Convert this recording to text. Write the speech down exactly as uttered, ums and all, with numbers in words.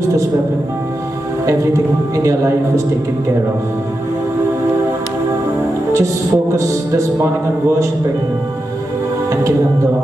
This weapon, everything in your life is taken care of. Just focus this morning on worshiping Him and give Him the